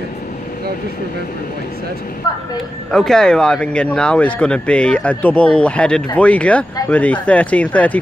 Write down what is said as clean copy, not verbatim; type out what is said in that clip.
No, just remembering what you said. Okay, arriving in now is going to be a double-headed Voyager with the 1335.